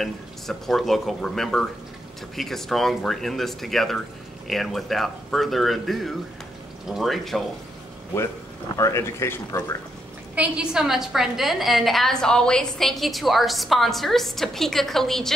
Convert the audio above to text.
Support local. Remember, Topeka Strong, we're in this together. And without further ado, Rachel with our education program. Thank you so much, Brendan. And as always, thank you to our sponsors, Topeka Collegiate.